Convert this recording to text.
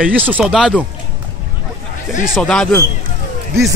É isso, soldado? É isso, soldado.